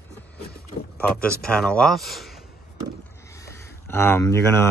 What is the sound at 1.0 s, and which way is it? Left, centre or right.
Speech, centre.